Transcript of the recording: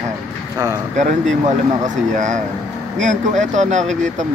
Pero hindi mo alam ang kasiyahan. Ngayon, kung ito ang nakikita mo,